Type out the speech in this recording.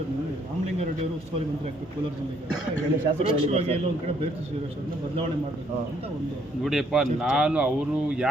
ರಾಮಲಿಂಗಾರೆಡ್ಡಿ ಅವರು ಉಸ್ತುವಾರಿ ಮಂತ್ರಿ ಆಗಬೇಕು ಕೋಲಾರ ಜಿಲ್ಲೆಗೆ. ಪರೋಕ್ಷವಾಗಿ ಎಲ್ಲೋ ಒಂದು ಕಡೆ ಬೈರತಿ ಸುರೇಶ್ ಅವ್ರನ್ನ ಬದಲಾವಣೆ ಮಾಡಬೇಕು ಅಂತ ಒಂದು. ನೋಡಿಯಪ್ಪ, ನಾನು ಅವರು.